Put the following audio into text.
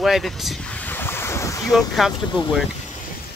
Way that you're comfortable working.